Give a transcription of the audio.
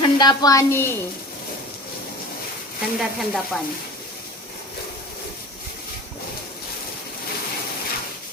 ठंडा पानी, ठंडा ठंडा पानी।